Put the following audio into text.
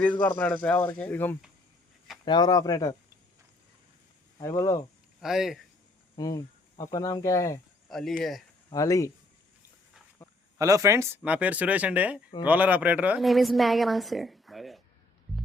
తీసుకొడుతున్నాడు పేవర్కి. Paver operator. Hi బోలో. हाय। आपका नाम क्या है? अली है। అలీ. హలో ఫ్రెండ్స్, నా పేరు సురేష్ అండి, roller operator. My name is Megan Answer.